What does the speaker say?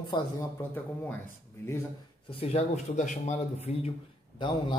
Fazer uma planta como essa, beleza? Se você já gostou da chamada do vídeo, dá um like.